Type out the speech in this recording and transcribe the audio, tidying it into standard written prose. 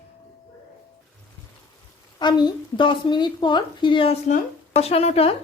আমি 10 মিনিট পর ফিরে আসলাম। কষানোটা।